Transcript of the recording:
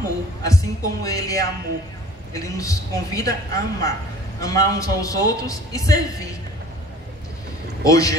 Amor, assim como Ele é amor. Ele nos convida a amar, amar uns aos outros e servir. Hoje.